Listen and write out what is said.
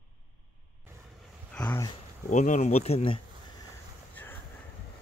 아, 오늘은 못했네.